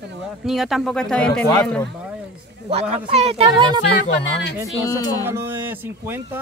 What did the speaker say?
Ni yo tampoco estoy entendiendo. Está bueno para poner. Entonces póngalo de 50.